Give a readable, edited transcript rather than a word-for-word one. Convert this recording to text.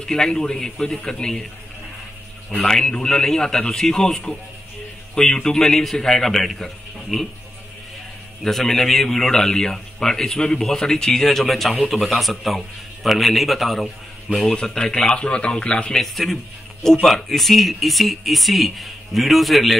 उसकी लाइन ढूंढेंगे, कोई दिक्कत नहीं है। और लाइन ढूंढना नहीं आता तो सीखो उसको, कोई यूट्यूब में नहीं सिखाएगा बैठकर। जैसे मैंने अभी ये वीडियो डाल दिया, पर इसमें भी बहुत सारी चीज़ें हैं जो मैं चाहूँ तो बता सकता हूँ, पर मैं नहीं बता रहा हूँ। मैं हो सकता है क्लास में बताऊँ, क्लास में इससे भी ऊपर इसी वीडियो से रिलेटेड।